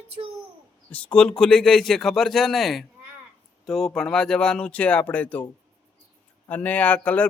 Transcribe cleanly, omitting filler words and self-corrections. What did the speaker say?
School ખુલી ગઈ છે, ખબર છે ને? તો ભણવા જવાનું છે આપણે તો. અને આ કલર.